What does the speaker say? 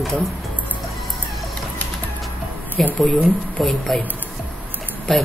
Ito. Yan po yung 0.5. 5.